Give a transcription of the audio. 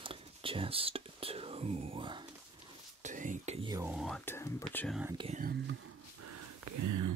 Just to take your temperature again. Okay.